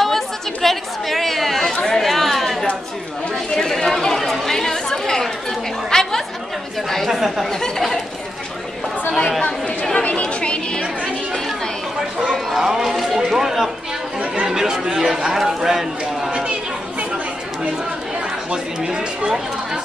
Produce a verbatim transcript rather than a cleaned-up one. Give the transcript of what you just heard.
That was such a great experience. Yeah. I know, it's okay. It's okay. I was up there with you guys. So like, um, did you have any training or anything like? Um, well, growing up in, in the middle school years, I had a friend uh, who was in music school.